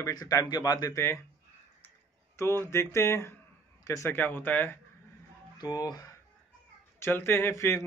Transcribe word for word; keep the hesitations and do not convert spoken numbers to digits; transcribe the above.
Time के बाद देते हैं। तो देखते हैं कैसा क्या होता है। तो चलते हैं फिर।